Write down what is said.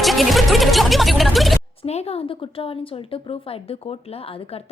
ஸ்னேகா வந்து குற்றவாளின்னு சொல்லிட்டு ப்ரூஃப் ஆயிடுது கோர்ட்டில். அதுக்கடுத்த.